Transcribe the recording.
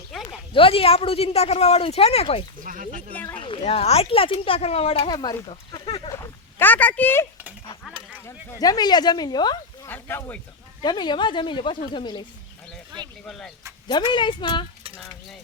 જોજી, આપણું ચિંતા કરવા વાળું છે ને કોઈ? આટલા ચિંતા કરવા વાળા હે મારી તો. કા કાકી, જમી લ્યો, જમી લ્યો હો. જમી લ્યો માં, જમી લ્યો, પછી હું જમી લઈશ, જમી લઈશ માં.